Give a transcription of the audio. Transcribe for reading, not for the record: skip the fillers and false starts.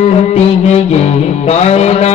चलती है ये कायनात।